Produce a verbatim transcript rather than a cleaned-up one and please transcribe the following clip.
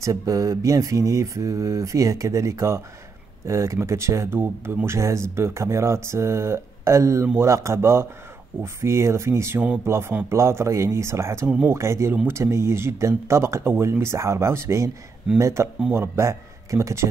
Bien fini، فيه كذلك آه، كما كتشاهدوا مجهز بكاميرات آه، المراقبة، وفيه finition plafond plâtre. يعني صراحة الموقع ديالو متميز جدا. الطابق الأول، المساحة أربعة وسبعين متر مربع كما كتشاهدوا.